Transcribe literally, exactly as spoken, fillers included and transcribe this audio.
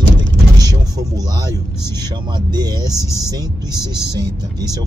Vão ter que preencher um formulário que se chama D S cento e sessenta. Esse é o